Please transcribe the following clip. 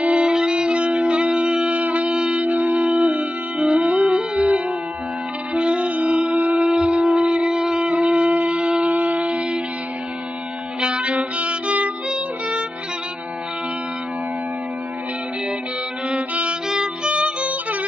(no speech)